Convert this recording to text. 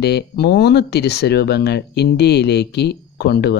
3 തിരുസ്വരൂപങ്ങൾ ഇന്ത്യയിലേക്ക് കൊണ്ടുവന്നു.